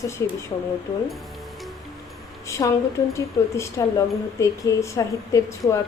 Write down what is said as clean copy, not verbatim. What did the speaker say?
স্বেচ্ছাসেবী সংগঠন। সংগঠনটি প্রতিষ্ঠা লগ্ন থেকে সাহিত্যের ছোঁয়া।